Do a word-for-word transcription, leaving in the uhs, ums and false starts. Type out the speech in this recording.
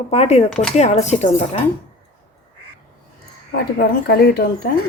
பாட்டி இதை கொட்டி அலசிட்டு வந்துடுறேன். பாட்டி பாருங்கள், கழுவிட்டு வந்துட்டேன்.